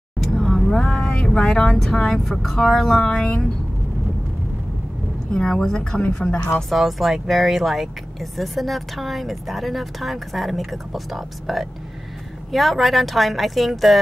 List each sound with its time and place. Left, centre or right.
0.2 s vehicle: centre
0.8 s speech: centre
3.1 s a woman's voice: centre
5.3 s a woman's voice: centre
6.7 s speech: centre